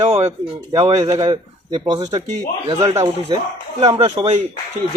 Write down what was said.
দেওয়া হয় এই জায়গায় যে প্রসেসটা কি রেজাল্ট আউট হয়েছে, তাহলে আমরা সবাই ঠিক।